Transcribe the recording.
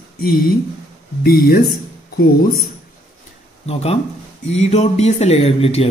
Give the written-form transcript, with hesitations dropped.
E ds cos, നോക്കാം, E dot DS അല്ലേ calculate ചെയ്യുക.